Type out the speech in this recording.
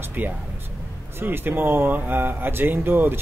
Spiare, insomma. Sì, stiamo agendo,